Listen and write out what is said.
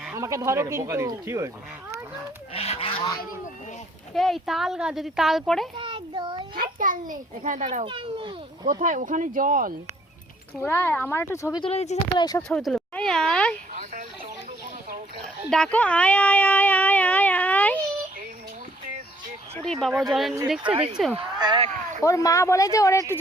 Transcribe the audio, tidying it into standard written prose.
আমাকে ধরো কিন্তু। ঠিক হয়েছে। এই তাল গাছ, যদি তাল পড়ে। এখানে দাঁড়াও। কোথায়? ওখানে জল। তোরা আমার একটু ছবি তুলে দিচ্ছিস, তোরা এসব ছবি তুলে। আয় আয়, ডাকো, আয় আয় আয় আয় আয় আয়। ওরে বাবা, জলে দেখছো দেখছো? ওর মা বলে যে ওর একটু।